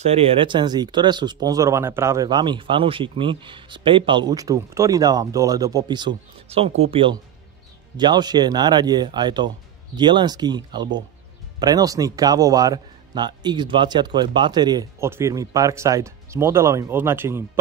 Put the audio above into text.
Série recenzií, ktoré sú sponzorované práve vami, fanúšikmi, z PayPal účtu, ktorý dávam dole do popisu. Som kúpil ďalšie náradie a je to dielenský alebo prenosný kávovar na X20 batérie od firmy Parkside s modelovým označením.